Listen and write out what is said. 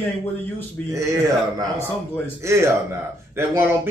Ain't what it used to be. Hell no. On some places. Hell no. That one on